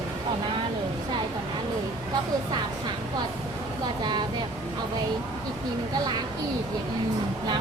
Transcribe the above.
ต่อหน้าเลย ใช่ต่อหน้าเลย ก็คือ3 ครั้งกว่าจะแบบเอาไปอีกทีนึงก็ล้างอีกอย่างเงี้ย ล้าง